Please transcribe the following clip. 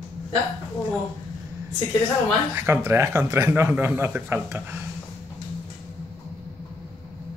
Ya, o si quieres algo más. Con tres, no hace falta.